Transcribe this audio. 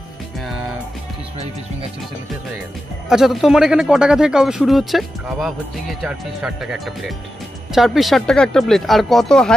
Fish fry, fish finger ছিল, সেগুলো শেষ হয়ে গেছে। আচ্ছা, তো তোমার এখানে ক টাকা থেকে কাবাব শুরু হচ্ছে? কাবাব হচ্ছে গিয়ে 4 পিস 60 টাকা একটা প্লেট। 4 পিস 60 টাকা একটা প্লেট। আর কত?